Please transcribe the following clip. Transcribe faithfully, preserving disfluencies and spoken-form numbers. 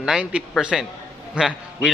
ninety percent. We